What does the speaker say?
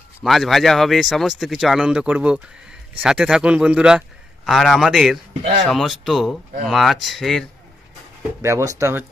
মাছ ভাজা হবে, সমস্ত কিছু আনন্দ করব, সাথে থাকুন বন্ধুরা। আর আমাদের সমস্ত মাছের ব্যবস্থা হচ্ছে।